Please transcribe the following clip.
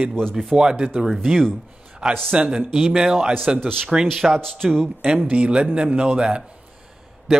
Was before I did the review, I sent an email, I sent the screenshots to MD, letting them know that there